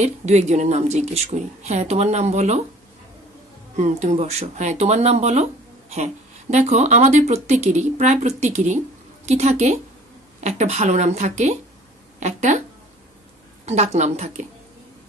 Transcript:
দু একজনের নাম জিজ্ঞেস করি। হ্যাঁ, তোমার নাম বলো। তুমি বসো। হ্যাঁ, তোমার নাম বলো। হ্যাঁ, দেখো আমাদের প্রত্যেকেরই, প্রায় প্রত্যেকেরই কি থাকে? একটা ভালো নাম থাকে, একটা ডাক নাম থাকে।